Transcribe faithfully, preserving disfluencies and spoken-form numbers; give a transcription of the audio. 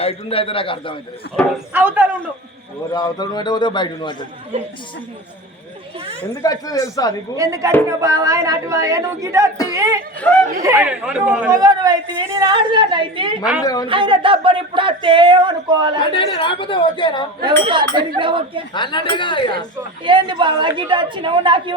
బయట ఉండి అయితే నాకు అర్థమవుతుంది. అవతలుండు. ఓ అవతల అంటే పోతే బయట ఉండు అంటే ఎందుకు వచ్చిందో తెలుసా నీకు? ఎందుకు వచ్చిన బావ? ఆయన అటు వాయ, నువ్వు గిటొత్తివి, నువ్వు మొగడు అయితే నేను ఆడదాన్ని అయితే. మంది ఏమనుకుంటారు? ఆయన దబ్బని ఇప్పుడు అత్తే అనుకోవాలి. అంటే ఆయన రాకపోతే ఓకేనా? ఎవరికా? దేనికి ఓకే? అన్నట్టే కదా ఇక. ఏంది బావా గిట వచ్చినావు నాకు?